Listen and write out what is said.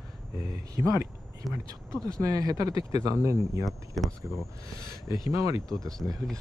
ひまわりちょっとですね、へたれてきて残念になってきてますけど、ひまわりとですね、富士